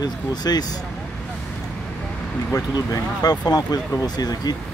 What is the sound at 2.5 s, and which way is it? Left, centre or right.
Speech, left.